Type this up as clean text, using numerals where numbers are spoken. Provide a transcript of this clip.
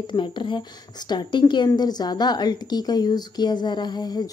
Matter है। Starting के अंदर ज़्यादा अल्ट की का यूज़ किया जा रहा है।